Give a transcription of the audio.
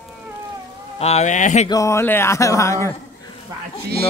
A ver cómo le hago.